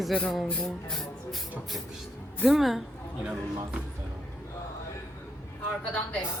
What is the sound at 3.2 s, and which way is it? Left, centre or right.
Speech, centre.